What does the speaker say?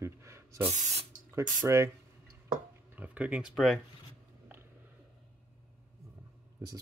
So, quick spray of cooking spray. This is